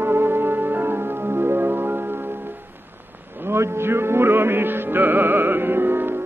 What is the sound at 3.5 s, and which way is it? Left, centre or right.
Music, right.